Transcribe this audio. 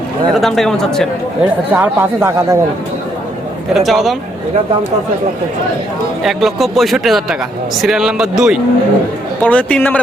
এটা দামটা কেমন চাচ্ছেন? চার পাশে টাকা দেখেন। এটা চাওয়া দাম? এটার দাম তো আছে 1,65,000। 1,65,000 টাকা, সিরিয়াল নাম্বার 2। পরবর্তী 3 নাম্বার।